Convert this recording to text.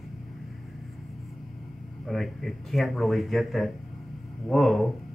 But it can't really get that low.